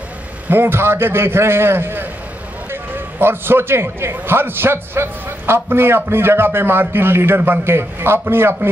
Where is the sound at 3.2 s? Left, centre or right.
Right.